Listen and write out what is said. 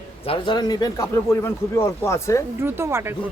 যারা যারা নেবেন, কাপড়ের পরিমাণ খুবই অল্প আছে, দ্রুত অর্ডার।